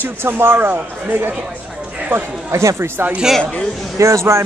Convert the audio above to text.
YouTube tomorrow. Nigga, fuck you. I can't freestyle. You can't, dude. Here's Ryan.